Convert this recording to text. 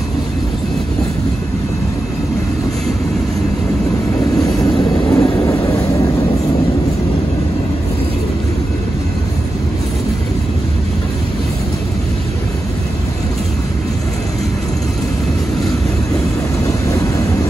(no speech)